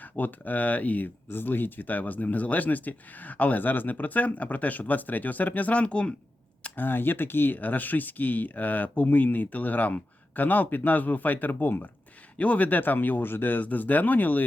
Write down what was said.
От і заздалегідь вітаю вас з Днем Незалежності. Але зараз не про це, а про те, що 23 серпня зранку є такий рашистський помийний телеграм-канал під назвою Fighter Bomber. Його веде там, його вже здеанонили.